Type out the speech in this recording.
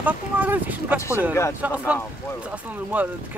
ما تحشم كاع تقولها. انت أصلا.